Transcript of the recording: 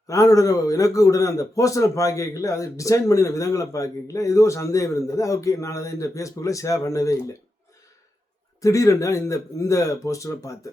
நான் உடனே எனக்கு உடனே அந்த போஸ்டரை பார்க்கல, அது டிசைன் பண்ணின விதங்களை பார்க்கல, ஏதோ சந்தேகம் இருந்தது. ஓகே, நான் அதை இந்த ஃபேஸ்புக்கில் ஷேர் பண்ணவே இல்லை. திடீரென்று இந்த போஸ்டரை பார்த்தேன்.